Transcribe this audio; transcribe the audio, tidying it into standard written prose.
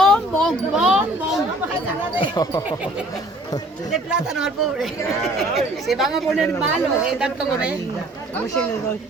Bom, bom, bom, bom. De plátano al pobre. Se van a poner malos, ¿eh? Tanto comer.